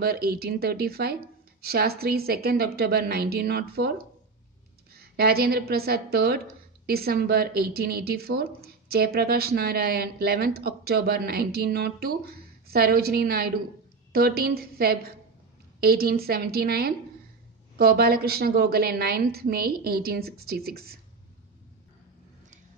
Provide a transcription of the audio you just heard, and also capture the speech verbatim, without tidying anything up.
Eighteen thirty five, Shastri second October nineteen nought four, Rajendra Prasad third December eighteen eighty four, Jayaprakash Narayan eleventh October nineteen nought two, Sarojini Naidu thirteenth Feb eighteen seventy nine, Gopalakrishna Gokhale ninth May eighteen sixty six.